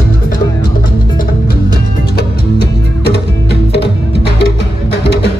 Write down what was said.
(no speech)